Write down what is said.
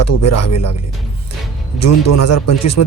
उभे राहावे लागले. जून 2025मध्ये.